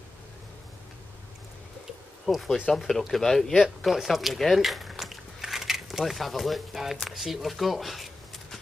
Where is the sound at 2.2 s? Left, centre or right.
Centre.